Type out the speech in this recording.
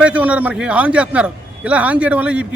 అయితే ఉన్నారో మనకి హాని చేస్తున్నారు. ఇలా హాని చేయడం వల్ల ఈ